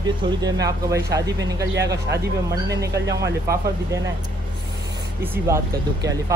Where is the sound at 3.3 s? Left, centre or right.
Centre.